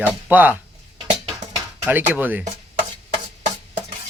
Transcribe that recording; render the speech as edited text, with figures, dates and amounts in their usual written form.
அப்பா வலிக்க போகுது.